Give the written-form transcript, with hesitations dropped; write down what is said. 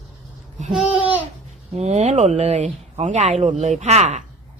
เออหล่นเลย ของยายหล่นเลยผ้า